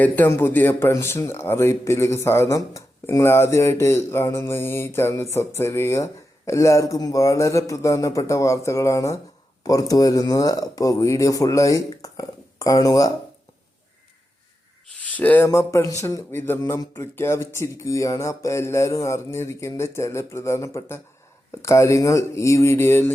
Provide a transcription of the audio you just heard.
ഏറ്റവും പുതിയ പെൻഷൻ അറിയിപ്പിലേക്ക് സ്വാഗതം. നിങ്ങൾ ആദ്യമായിട്ട് കാണുന്ന ഈ ചാനൽ സബ്സ്ക്രൈബ് ചെയ്യുക. എല്ലാവർക്കും വളരെ പ്രധാനപ്പെട്ട വാർത്തകളാണ് പുറത്തു വരുന്നത്. അപ്പോൾ വീഡിയോ ഫുള്ളായി കാണുക. ക്ഷേമ പെൻഷൻ വിതരണം പ്രഖ്യാപിച്ചിരിക്കുകയാണ്. അപ്പോൾ എല്ലാവരും അറിഞ്ഞിരിക്കേണ്ട ചില പ്രധാനപ്പെട്ട കാര്യങ്ങൾ ഈ വീഡിയോയിൽ.